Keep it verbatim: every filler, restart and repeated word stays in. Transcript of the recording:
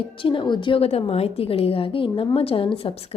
ಹೆಚ್ಚಿನ ಉದ್ಯೋಗದ ಮಾಹಿತಿಗಳಿಗಾಗಿ ನಮ್ಮ ಚಾನಲ್ ಸಬ್ಸ್ಕ್ರೈಬ್.